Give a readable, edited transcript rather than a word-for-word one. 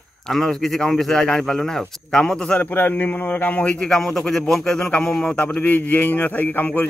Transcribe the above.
ଆମେ କିଛି କାମ ବିଷୟରେ ଜାଣିପାରିଲୁ ନା। ଆଉ କାମ ତ ସାର୍ ପୁରା ନିମ୍ନ କାମ ହେଇଛି। କାମ ତ ବନ୍ଦ କରିଦେଲୁ କାମ। ତାପରେ ବି ଯିଏ ଇଞ୍ଜିନିୟର ଥାଇକି କାମ କରୁଛି।